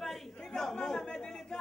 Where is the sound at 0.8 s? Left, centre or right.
Centre.